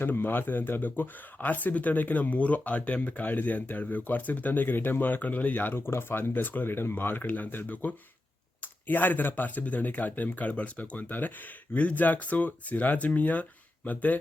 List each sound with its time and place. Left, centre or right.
0.0 s speech: left